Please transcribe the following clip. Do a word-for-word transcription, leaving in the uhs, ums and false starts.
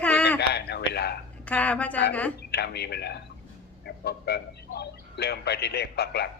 คุยกันได้นะเวลา ค่ะพระอาจารย์คะ ถ้ามีเวลา นะเพราะก็ เริ่มไปที่เลขปักหลัก